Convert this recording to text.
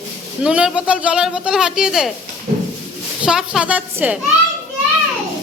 নুনের বোতল, জলের বোতল হাঁটিয়ে দে, সব সাজাচ্ছে।